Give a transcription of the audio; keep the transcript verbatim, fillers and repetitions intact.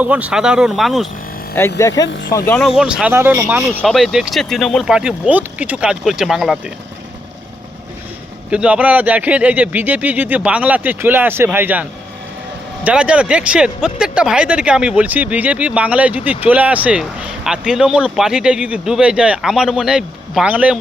জনগণ সাধারণ মানুষ, এই দেখেন, স- জনগণ সাধারণ মানুষ সবাই দেখছে তৃণমূল পার্টি বহুত কিছু কাজ করছে বাংলাতে। কিন্তু আপনারা দেখেন, এই যে বিজেপি যদি বাংলাতে চলে আসে ভাইজান, যারা যারা দেখছেন প্রত্যেকটা ভাইদেরকে আমি বলছি, বিজেপি বাংলায় যদি চলে আসে আর তৃণমূল পার্টিটা যদি ডুবে যায়, আমার মনে হয় বাংলায়।